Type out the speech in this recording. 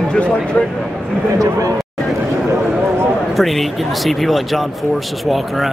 Just like Trick, anything goes wrong. Pretty neat getting to see people like John Force just walking around.